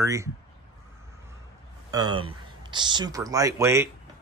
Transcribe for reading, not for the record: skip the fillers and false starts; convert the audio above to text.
Super lightweight.